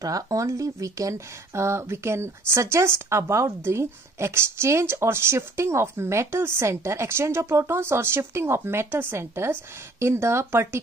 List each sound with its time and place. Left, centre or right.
0.0 s speech: right